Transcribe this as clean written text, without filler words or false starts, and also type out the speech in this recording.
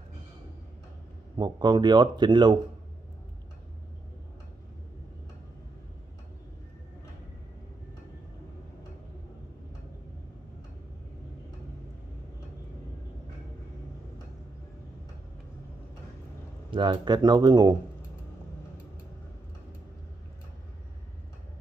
Một con diode chỉnh lưu. Rồi kết nối với nguồn.